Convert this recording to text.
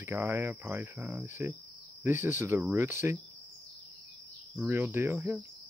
Gaia, Python, you see? This is the root, see? Real deal here.